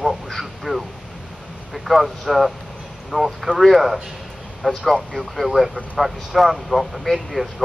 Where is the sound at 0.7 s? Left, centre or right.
Right.